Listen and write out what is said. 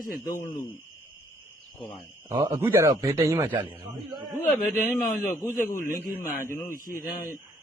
စင်3လို့ခေါ်ပါတယ် ဟောအခုကျတော့ဘယ်တရင်မှကြာနေလဲ အခုကဘယ်တရင်မှဆို99လင်းခင်းမှာကျွန်တော်တို့ရှေ့တန်း။